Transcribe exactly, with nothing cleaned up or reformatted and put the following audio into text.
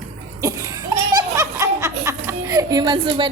Iman Subad.